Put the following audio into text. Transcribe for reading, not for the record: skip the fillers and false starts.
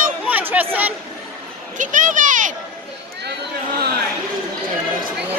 Come on, Tristan. Keep moving.